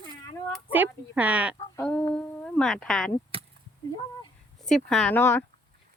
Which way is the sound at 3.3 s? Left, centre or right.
Right.